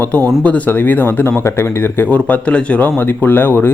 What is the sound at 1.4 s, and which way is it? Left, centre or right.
Speech, left.